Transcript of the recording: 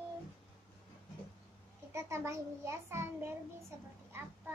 Kita tambahin hiasan Barbie seperti apa.